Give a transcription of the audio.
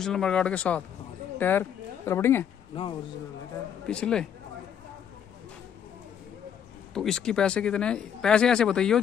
Original mudguard के साथ। Tyre रबड़िंग है ना, ओरिजिनल है पिछले। तो इसकी पैसे कितने? पैसे ऐसे बताइए।